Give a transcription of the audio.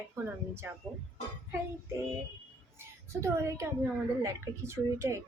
এখন আমি যাব খাইতে। সো তোমাদেরকে আমি আমাদের ল্যাটকা খিচুড়িটা।